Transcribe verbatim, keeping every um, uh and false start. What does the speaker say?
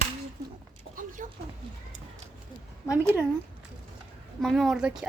Mami yapma. Mami gir hemen. Mami oradaki.